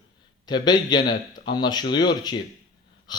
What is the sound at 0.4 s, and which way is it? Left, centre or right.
A man's voice, centre.